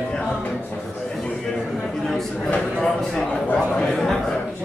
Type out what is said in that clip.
You know, so like promising.